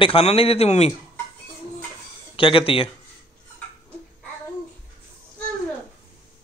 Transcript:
खाना नहीं देती मम्मी? क्या कहती है?